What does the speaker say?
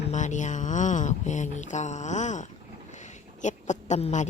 말이야. 고양이가 예뻤단 말이야.